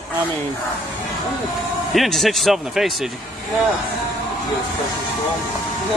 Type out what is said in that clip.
I mean, you didn't just hit yourself in the face, did you? No.